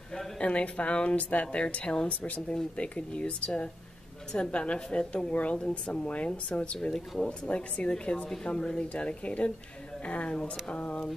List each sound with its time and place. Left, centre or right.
0.4 s a woman's voice: left